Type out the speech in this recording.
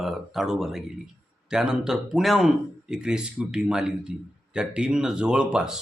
ताडोबाला गेली. त्यानंतर पुण्याहून एक रेस्क्यू टीम आली होती. त्या टीमनं जवळपास.